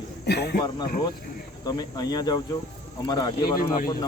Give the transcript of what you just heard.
સોમવારના રોજ તમે અહીંયા જ આવજો. અમારા આગેવાનોના પણ.